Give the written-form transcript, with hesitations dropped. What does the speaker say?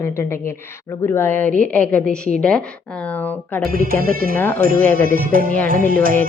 പറഞ്ഞിട്ടുണ്ടെങ്കിൽ നമ്മൾ ഗുരുവായൂർ ഏകാദശിയുടെ കട പിടിക്കാൻ പറ്റുന്ന ഒരു ഏകാദശി തന്നെയാണ് നെല്ലുവായ.